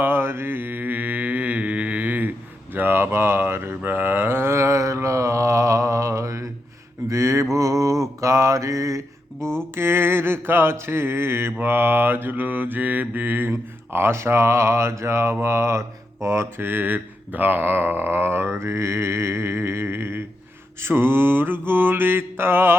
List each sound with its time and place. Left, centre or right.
0.0 s mantra: right
9.7 s mantra: right